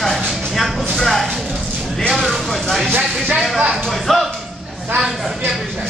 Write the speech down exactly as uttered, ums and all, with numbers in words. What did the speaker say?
Не отпускай. Левой рукой за. Прижай, прижай, Влад. Сам к себе прижай.